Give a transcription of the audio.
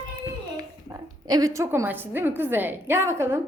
Evet, çok amaçlı değil mi Kuzey? Gel bakalım.